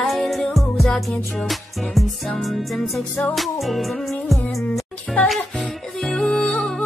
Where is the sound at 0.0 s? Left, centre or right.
Centre.